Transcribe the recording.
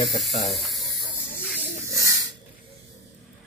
करता है।